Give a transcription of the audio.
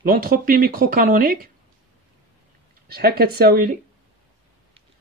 L'entropie microcanonique شحال كتساوي لي؟